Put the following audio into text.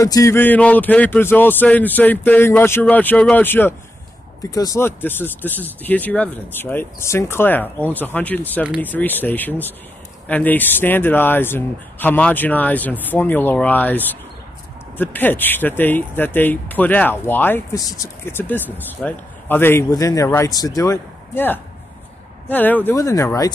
On TV and all the papers all saying the same thing, Russia, Russia, Russia. Because look, this is here's your evidence, right? Sinclair owns 173 stations, and they standardize and homogenize and formularize the pitch that they put out. Why? Because it's a business, right? Are they within their rights to do it? Yeah. Yeah, they're within their rights.